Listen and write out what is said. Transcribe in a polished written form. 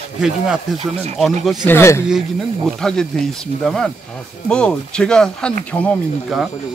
대중 앞에서는 어느 것 쓰라고 얘기는 못하게 돼 있습니다만 뭐 제가 한 경험이니까.